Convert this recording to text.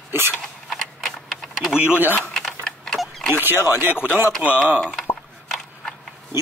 이거 뭐 이러냐? 이거 기아가 완전히 고장났구나.